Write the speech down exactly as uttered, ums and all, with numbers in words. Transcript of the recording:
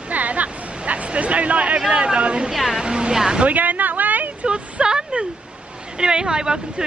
There, that's, that's, there's no light over there, darling. Yeah, yeah. Are we going that way towards the sun? Anyway, hi, welcome to